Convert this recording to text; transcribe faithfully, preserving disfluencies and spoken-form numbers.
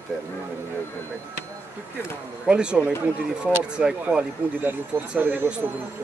Termine nel migliore dei modi. Quali sono i punti di forza e quali i punti da rinforzare di questo gruppo?